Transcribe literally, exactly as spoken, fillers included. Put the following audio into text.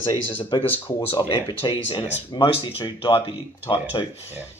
Disease is the biggest cause of Yeah. Yeah. amputees, and it's mostly to diabetes type Yeah. two. Yeah.